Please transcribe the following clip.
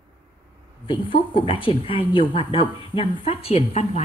Vĩnh Phúc cũng đã triển khai nhiều hoạt động nhằm phát triển văn hóa.